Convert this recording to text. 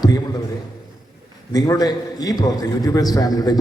പ്രിയമുള്ളവരെ, നിങ്ങളുടെ ഈ പ്രവർത്തനം, യൂട്യൂബേഴ്സ് ഫാമിലിയുടെ.